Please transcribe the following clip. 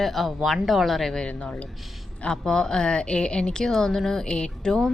$1 വരുന്നുള്ളൂ. അപ്പോൾ എനിക്ക് തോന്നുന്നു ഏറ്റവും